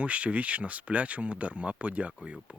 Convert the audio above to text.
Що вічно сплячому дарма подякою.